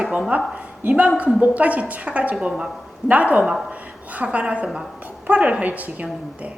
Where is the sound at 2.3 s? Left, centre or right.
Centre.